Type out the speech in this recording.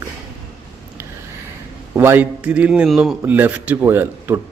വൈത്തിരിയിൽ നിന്നും ലെഫ്റ്റ് പോയാൽ